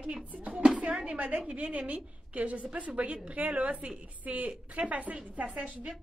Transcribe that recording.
Les petits trous, c'est un des modèles qui est bien aimé, que je sais pas si vous voyez de près, là, c'est très facile, ça sèche vite.